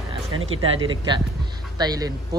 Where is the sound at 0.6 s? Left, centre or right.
Centre.